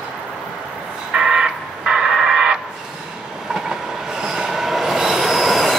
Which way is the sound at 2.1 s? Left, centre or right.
Centre.